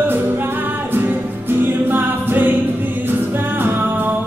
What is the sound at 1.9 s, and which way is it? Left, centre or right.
Music, right.